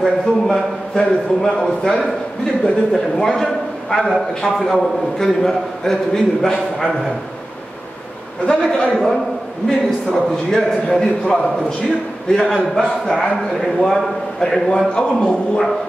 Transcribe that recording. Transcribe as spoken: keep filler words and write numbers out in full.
ثم ثالثهما أو الثالث. بتبدأ تفتح المعجم على الحرف الأول من الكلمة التي تريد البحث عنها. كذلك أيضا من استراتيجيات هذه القراءة التنشيط هي البحث عن العنوان العنوان أو الموضوع.